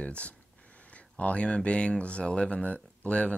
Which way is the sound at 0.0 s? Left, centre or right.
Left.